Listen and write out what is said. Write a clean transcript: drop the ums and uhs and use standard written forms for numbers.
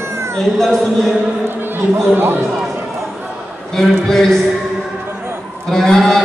Eldar Suniev, Victor Ramos. Third place, Traiana.